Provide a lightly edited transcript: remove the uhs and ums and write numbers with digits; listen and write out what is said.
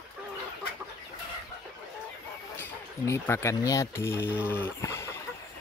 Ini pakannya di.